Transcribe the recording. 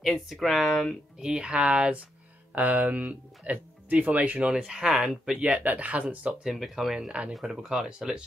Instagram. He has a deformation on his hand, but yet that hasn't stopped him becoming an incredible cardist. So let's